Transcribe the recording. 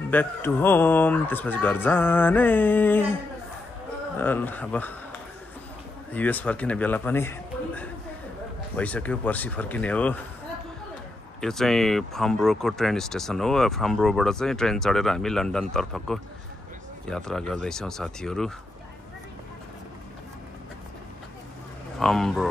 Back to home, त्यसपछि घर जाने। अब युएस फर्किने बेला पनि भइसक्यो, पर्सि फर्किने हो। यो चाहिँ फार्मब्रोको ट्रेन स्टेसन हो। फार्मब्रोबाट चाहिँ ट्रेन चढेर हामी लन्डनतर्फको यात्रा गर्दैछौँ साथीहरू। फार्मब्रो।